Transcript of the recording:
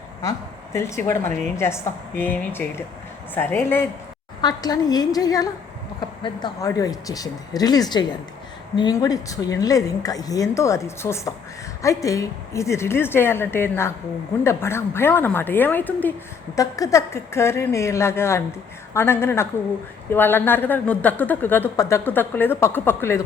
తెలిసి కూడా మనం ఏం చేస్తాం, ఏమీ చేయలేం. సరేలే అట్లని ఏం చెయ్యాలో ఒక పెద్ద ఆడియో ఇచ్చేసింది, రిలీజ్ చేయండి. నేను కూడా వినలేదు ఇంకా, ఏందో అది చూస్తాం. అయితే ఇది రిలీజ్ చేయాలంటే నాకు గుండె భయం అన్నమాట. ఏమవుతుంది, దక్కు దక్కు కరినేలాగా అంది. అనగానే నాకు వాళ్ళు అన్నారు కదా, నువ్వు దక్కు దక్కు కాదు, దక్కు దక్కు లేదు, పక్కు పక్కు లేదు.